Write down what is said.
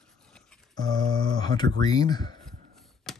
Hunter Greene.